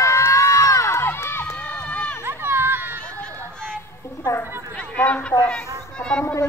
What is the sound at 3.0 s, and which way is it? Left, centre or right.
Run, centre.